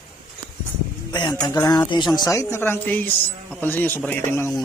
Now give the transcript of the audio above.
Ayan, tanggalan natin isang side na crankcase. Mapansin niyo, sobrang itim na ng